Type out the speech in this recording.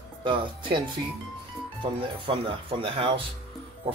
10 feet from the house or